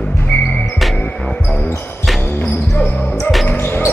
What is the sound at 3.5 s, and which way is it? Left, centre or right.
Music, left.